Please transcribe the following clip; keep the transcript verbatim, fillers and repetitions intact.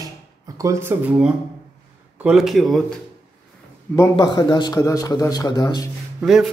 הכל צבוע, כל הקירות, בומבה חדש, חדש, חדש, חדש, ויפה.